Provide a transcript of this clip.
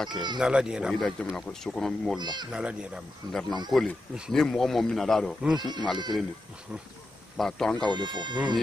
Kɛ. N'Ala diɲɛna. O yira jamana so kɔnɔ mɔɔlu la. N'Ala diɲɛna ma. Ndarinanko le, ni ye mɔgɔ mɔgɔ mina da dɔ, ale kelen de b'a to an ka o de fɔ. Ni.